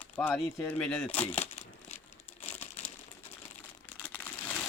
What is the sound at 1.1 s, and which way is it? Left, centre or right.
Speech, left.